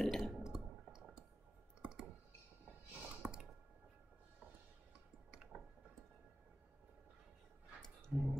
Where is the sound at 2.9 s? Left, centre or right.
Right.